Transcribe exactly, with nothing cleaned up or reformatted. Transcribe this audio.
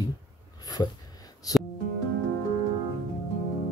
Five. So.